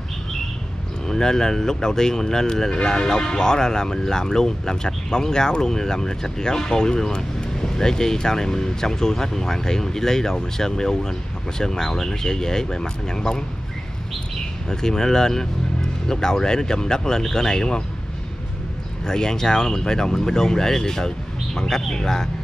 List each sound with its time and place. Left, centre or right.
1.0 s speech: centre
14.7 s speech: centre
19.0 s speech: centre